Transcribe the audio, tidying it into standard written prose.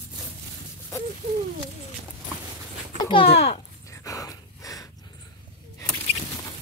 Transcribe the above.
Hold it.